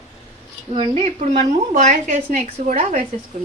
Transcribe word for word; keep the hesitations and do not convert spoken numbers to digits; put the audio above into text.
ఇదిగోండి, ఇప్పుడు మనము బాయిల్ చేసిన ఎగ్స్ కూడా వేసేసుకుందాం.